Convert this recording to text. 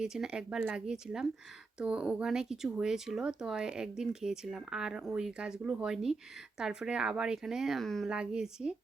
না, একবার লাগিয়েছিলাম, তো ওখানে কিছু হয়েছিল, তো একদিন খেয়েছিলাম, আর ওই গাছগুলো হয়নি। তারপরে আবার এখানে লাগিয়েছি।